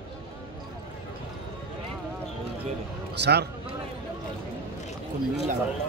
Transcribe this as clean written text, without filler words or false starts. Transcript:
Sir.